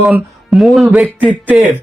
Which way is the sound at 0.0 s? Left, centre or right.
Centre.